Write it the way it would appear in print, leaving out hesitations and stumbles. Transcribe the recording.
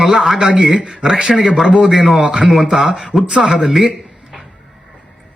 ಅಲ್ಲ, ಹಾಗಾಗಿ ರಕ್ಷಣೆಗೆ ಬರ್ಬೋದೇನೋ ಅನ್ನುವಂತ ಉತ್ಸಾಹದಲ್ಲಿ.